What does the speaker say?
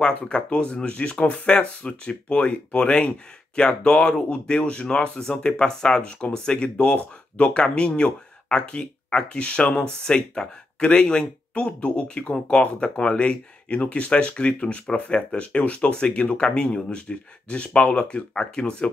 4,14 nos diz: confesso-te, porém, que adoro o Deus de nossos antepassados como seguidor do caminho a que chamam seita. Creio em tudo o que concorda com a lei e no que está escrito nos profetas. Eu estou seguindo o caminho, nos diz Paulo aqui no seu